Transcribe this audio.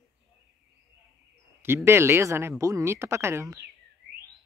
Que beleza, né? Bonita pra caramba.